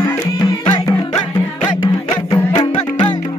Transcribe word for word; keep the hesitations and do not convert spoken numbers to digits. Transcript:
(no speech)